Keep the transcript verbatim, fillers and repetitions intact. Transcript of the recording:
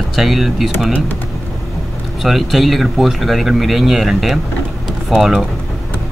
Child తీసుకొని, sorry child ఇక్కడ పోస్టులు కాదు, ఇక్కడ మీరు ఏం చేయాలంటే ఫాలో.